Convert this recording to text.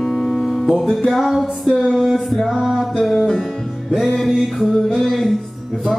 Op de koudste straten ben ik geweest.